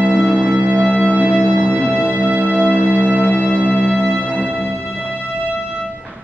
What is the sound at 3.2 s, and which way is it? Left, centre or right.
Music, left.